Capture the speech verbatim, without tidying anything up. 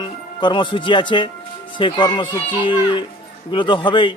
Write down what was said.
কর্মসূচি আছে, সেই কর্মসূচিগুলো তো হবেই।